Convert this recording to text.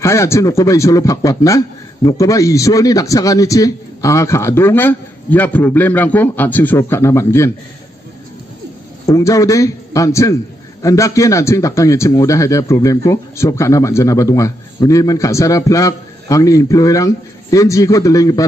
Hai an·ching Nokgipa Isolo pakwatna, Nokgipa Isolni dakchakanichi anga ka·donga, ia problem-rangko an·ching solve ka·na man·gen. Ong·jaode an·ching indaken an·ching dakangengchim ong·ode haida problem-ko solve ka·na man·janaba donga. Uni gimin ka·sara pilak angni employee-rang, NGO-ko dilenggipa.